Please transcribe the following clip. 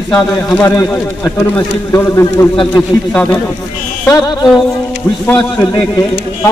साहब है, हमारे Autonomous Hill Development Council के चीफ साहब है, सबको विश्वास में लेके।